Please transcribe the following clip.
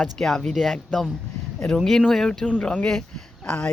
আজকে আবিরে একদম রঙিন হয়ে উঠুন রঙে।